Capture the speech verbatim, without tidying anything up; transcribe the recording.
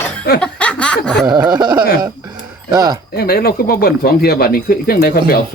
เออ เออ จังไดเราคือบ่เบิ้ลสองเทียบัดนี้คือจังไดเขาไปเอา